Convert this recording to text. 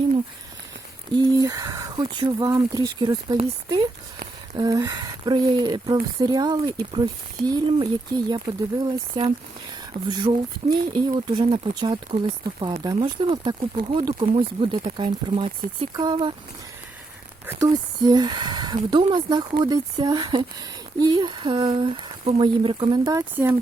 І хочу вам трішки розповісти про серіали і про фільм, який я подивилася в жовтні і от уже на початку листопада. Можливо, в таку погоду комусь буде така інформація цікава. Хтось вдома знаходиться і по моїм рекомендаціям.